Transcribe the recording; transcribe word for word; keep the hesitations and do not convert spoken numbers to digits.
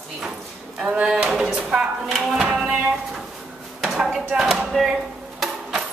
And then you just pop the new one on there, tuck it down under.